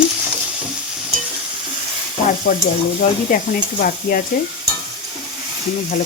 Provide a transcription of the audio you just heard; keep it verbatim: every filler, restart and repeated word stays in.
তারপর জল দেবো। জল দিতে এখন একটু বাকি আছে, এখনও ভালো।